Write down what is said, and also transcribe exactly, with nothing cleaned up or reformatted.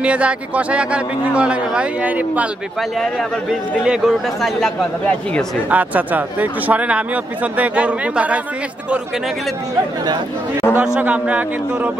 নিয়ে যায় কি কষাই আকারে বিক্রি করা লাগবে ভাই? আরে পালবে, পাইলে আরে আবার বীজ দিলে গরুটা চার লাখ হয়ে যাবে, আসি গেছে। আচ্ছা আচ্ছা, তো একটু সরেন, আমিও পিছন থেকে গরুর গুতা খাইছি। গরু কেনে গেলে দিয়ে তো দর্শক আমরা কিন্তু।